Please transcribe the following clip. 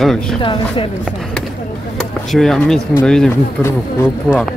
Sediš? Da, na sebi sam. Čuj, ja mislim da idem u prvu klupu, ako